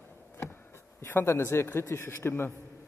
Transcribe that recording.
Ich fand eine sehr kritische Stimme.